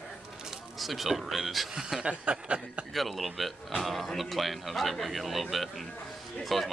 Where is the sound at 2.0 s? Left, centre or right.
Right.